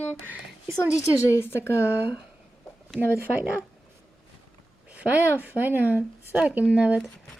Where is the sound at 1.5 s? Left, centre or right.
Left.